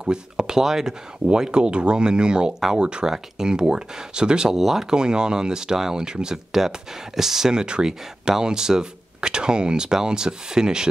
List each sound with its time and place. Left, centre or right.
0.0 s speech: centre
4.6 s speech: centre
4.8 s speech: centre